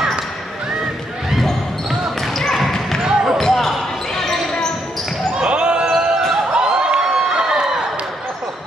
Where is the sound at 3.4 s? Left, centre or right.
Centre.